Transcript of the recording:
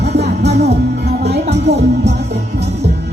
พระธาตุพนมถวายบังคมพระสุข